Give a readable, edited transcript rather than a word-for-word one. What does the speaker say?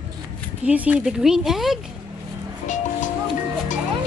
Do you see the green egg?